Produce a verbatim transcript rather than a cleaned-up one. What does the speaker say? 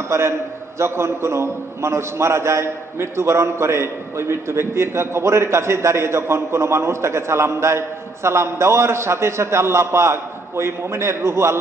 করেন, যখন কোনো মানুষ মারা যায়, মৃত্যুবরণ করে, ওই মৃত্যু ব্যক্তির কবরের কাছে দাঁড়িয়ে যখন কোনো মানুষ তাকে সালাম দেয়, সালাম দেওয়ার সাথে সাথে আল্লাহ পাক ওই মুমিনের রুহু আল্লাহ।